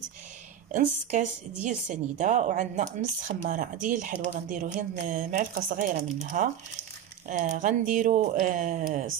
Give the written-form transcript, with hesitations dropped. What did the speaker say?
نص كاس ديال السنيده، وعندنا نص خمارة ديال الحلوة غنديرو هنا معلقه صغيرة منها. غنديرو.